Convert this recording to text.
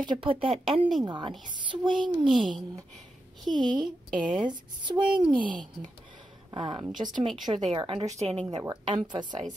Have to put that ending on. He's swinging. He is swinging. Just to make sure they are understanding that we're emphasizing.